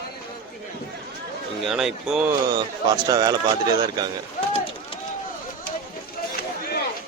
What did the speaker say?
இங்கே ஆனால் இப்போது ஃபாஸ்ட்டாக வேலை பார்த்துட்டே தான் இருக்காங்க.